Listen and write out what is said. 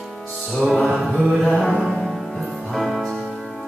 So I put up a fight.